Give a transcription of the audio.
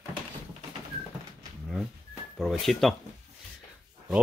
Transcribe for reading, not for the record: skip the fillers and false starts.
Provechito.